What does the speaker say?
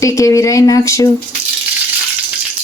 કેવી રાઈ નાખશું.